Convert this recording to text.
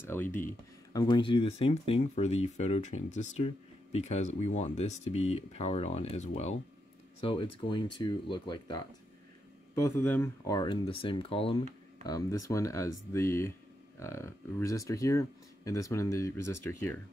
LED. I'm going to do the same thing for the phototransistor because we want this to be powered on as well. So it's going to look like that. Both of them are in the same column, this one as the resistor here, and this one in the resistor here.